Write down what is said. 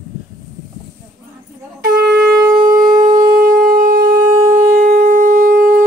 (no speech)